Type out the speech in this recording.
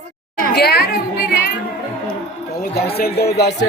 घ्या रे, उभी रे. तो जासेल तो जासेल.